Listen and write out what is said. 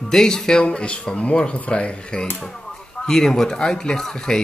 Deze film is vanmorgen vrijgegeven. Hierin wordt uitleg gegeven.